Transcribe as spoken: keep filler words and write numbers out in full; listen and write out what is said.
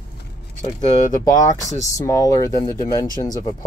It's like the, the box is smaller than the dimensions of a